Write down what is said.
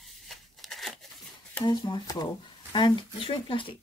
There's my full. And the shrink plastic.